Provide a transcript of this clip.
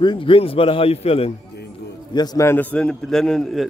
Greetings, brother. How you feeling? Doing good. Yes, man. Just letting